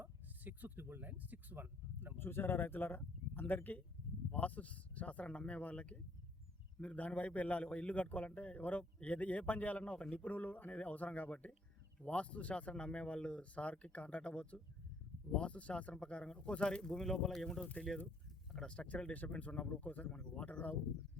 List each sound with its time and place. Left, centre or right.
0.0 s speech: right
2.1 s a man's voice: left